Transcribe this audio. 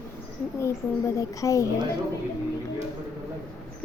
એ પણ બધા ખાય છે.